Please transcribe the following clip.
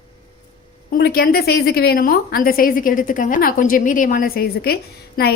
உங்களுக்கு எந்த சைஸுக்கு வேணுமோ அந்த சைஸுக்கு எடுத்துக்கோங்க. நான் கொஞ்சம் மீடியமான சைஸுக்கு நான்.